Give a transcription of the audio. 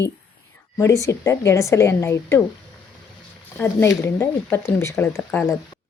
ಮಡಿಸಿಟ್ಟ ಗೆಣಸಲೆಯನ್ನು ಇಟ್ಟು 15ರಿಂದ 20 ನಿಮಿಷಗಳ ಕಾಲ.